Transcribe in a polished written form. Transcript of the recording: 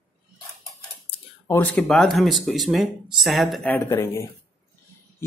और उसके बाद हम इसमें शहद ऐड करेंगे।